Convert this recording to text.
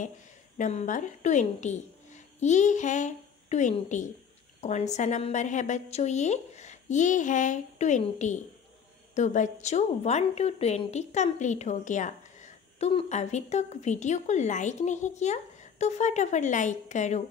Number 20। ये है 20। कौन सा नंबर है बच्चों ये? ये है 20। तो बच्चों 1 to 20 complete हो गया। तुम अभी तक वीडियो को लाइक नहीं किया तो फटाफट लाइक करो।